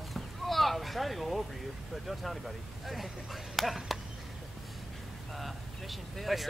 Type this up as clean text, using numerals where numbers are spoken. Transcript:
I was trying to go over you, but don't tell anybody. Mission failure.